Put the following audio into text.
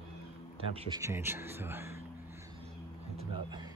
Temps just changed, so it's about